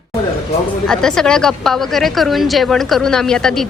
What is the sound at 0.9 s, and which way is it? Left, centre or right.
A woman's voice, centre.